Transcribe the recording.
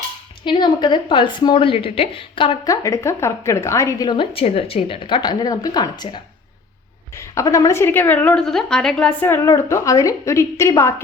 ഇനി നമുക്കത് പൾസ് മോഡിലിട്ടിട്ട് കറക്കുക എടുക്കുക കറക്കുക എടുക്കുക ആ രീതിയിലൊന്ന് ചെയ്തെടുക്കാം കേട്ടോ. എന്നിട്ട് നമുക്ക് കാണിച്ചു തരാം. അപ്പോൾ നമ്മൾ ശരിക്കും വെള്ളം എടുത്തത് അര ഗ്ലാസ് വെള്ളം എടുത്തു. അതിൽ ഒരു ഇത്തിരി ബാക്കി.